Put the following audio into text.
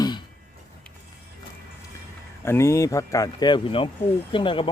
อันนี้ผักกาดแก้วพี่น้องปลูกจังไดก็บ่